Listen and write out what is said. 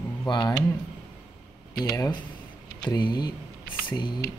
1 F 3 C.